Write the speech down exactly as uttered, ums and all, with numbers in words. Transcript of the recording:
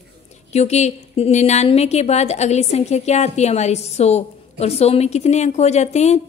क्योंकि निन्यानवे के बाद अगली संख्या क्या आती है हमारी? सौ, और सौ में कितने अंक हो जाते हैं?